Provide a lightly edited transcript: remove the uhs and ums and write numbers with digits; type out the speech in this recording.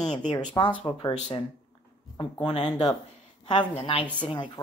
The irresponsible person, I'm going to end up having the knife sitting like